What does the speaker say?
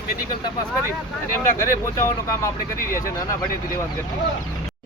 Medical તપાસ કરી અને એમના ઘરે પહોંચાડવાનું કામ આપણે કરી રહ્યા છીએ નાના ભાડેથી દેવાન ગઢવી.